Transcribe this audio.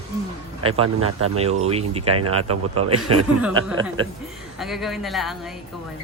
Ay, paano nata may uuwi? Hindi kaya na ata motor. Ang gagawin na lang ay kuwan.